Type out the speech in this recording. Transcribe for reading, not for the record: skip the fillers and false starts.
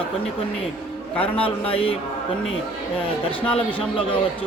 కొన్ని కొన్ని కారణాలు ఉన్నాయి. కొన్ని దర్శనాల విషయంలో కావచ్చు.